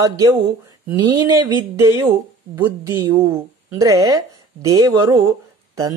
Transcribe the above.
ಭಾಗ್ಯವು ನೀನೇ ವಿದ್ಯೆಯು ಬುದ್ಧಿಯು. ಅಂದ್ರೆ ದೇವರು.